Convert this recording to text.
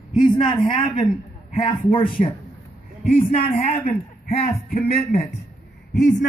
He's not having half worship. He's not having half commitment. He's not.